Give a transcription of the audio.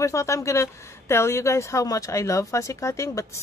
I thought I'm gonna tell you guys how much I love fussy cutting, but